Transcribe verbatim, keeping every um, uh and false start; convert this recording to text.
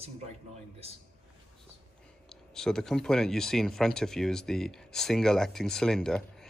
Right now in this. So the component you see in front of you is the single acting cylinder.